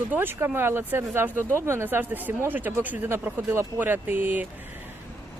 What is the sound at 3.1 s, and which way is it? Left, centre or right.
Speech, right.